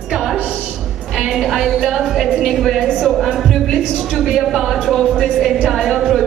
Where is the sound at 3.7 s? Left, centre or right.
Centre.